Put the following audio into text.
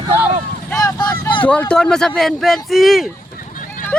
Tual tuan masa pen pen si.